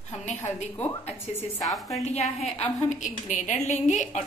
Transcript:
हमने हल्दी को अच्छे से साफ कर लिया है। अब हम एक ग्रेडर लेंगे और